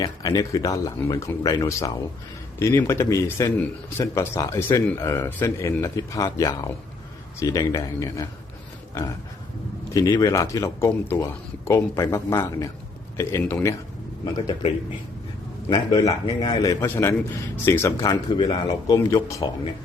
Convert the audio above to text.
อันนี้คือด้านหลังเหมือนของไดโนเสาร์ทีนี้มันก็จะมีเส้นประสาทเส้นเอ็นนะที่พาดยาว สีแดงๆเนี่ยนะ ทีนี้เวลาที่เราก้มตัวก้มไปมากๆเนี่ยไอเอ็นตรงเนี้ยมันก็จะปริ นะโดยหลักง่ายๆเลยเพราะฉะนั้นสิ่งสำคัญคือเวลาเราก้มยกของเนี่ย